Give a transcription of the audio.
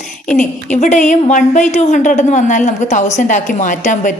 ഇനി ഇവിടെയും 1/200 എന്ന് വന്നാൽ നമുക്ക് 1000 ആക്കി മാറ്റാൻ പറ്റും.